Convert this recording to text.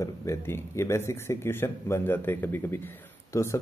बहती हैं। ये बेसिक से क्वेश्चन बन जाते हैं कभी कभी। तो सब।